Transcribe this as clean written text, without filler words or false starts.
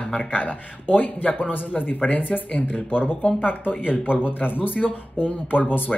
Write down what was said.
Marcada. Hoy ya conoces las diferencias entre el polvo compacto y el polvo translúcido o un polvo suelto.